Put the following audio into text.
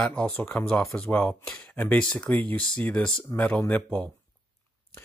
That also comes off as well. And basically you see this metal nipple.